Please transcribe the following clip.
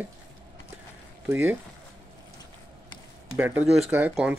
तो ये बैटर जो इसका है कॉर्न।